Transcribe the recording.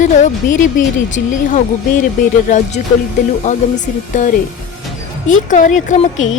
ಜನ ಬೇರೆ ಬೇರೆ ಜಿಲ್ಲೆ ಹಾಗೂ ಬೇರೆ ಬೇರೆ ರಾಜ್ಯಗಳಿಂದಲೂ ಆಗಮಿಸಿರುತ್ತಾರೆ. ಈ ಕಾರ್ಯಕ್ರಮಕ್ಕೆ.